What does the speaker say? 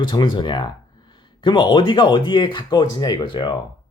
정근소냐. 그러면 어디가 어디에 가까워지냐 이거죠.